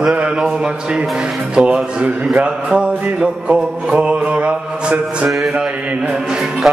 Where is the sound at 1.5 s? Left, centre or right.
Right.